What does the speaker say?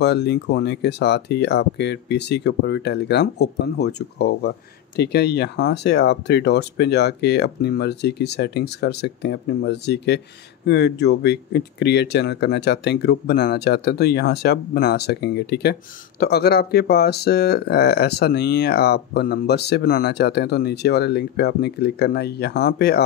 Link होने के साथ ही आपके पीसी के ऊपर भी टेलीग्राम ओपन हो चुका होगा। ठीक है, यहाँ से आप थ्री डॉट्स पे जाके अपनी मर्ज़ी की सेटिंग्स कर सकते हैं, अपनी मर्ज़ी के जो भी क्रिएट चैनल करना चाहते हैं, ग्रुप बनाना चाहते हैं, तो यहाँ से आप बना सकेंगे। ठीक है, तो अगर आपके पास ऐसा नहीं है, आप नंबर से बनाना चाहते हैं, तो नीचे वाले लिंक पे आपने क्लिक करना है। यहाँ पे।